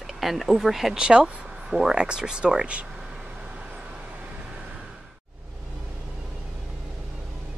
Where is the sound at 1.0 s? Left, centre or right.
Centre.